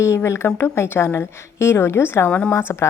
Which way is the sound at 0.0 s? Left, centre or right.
Centre.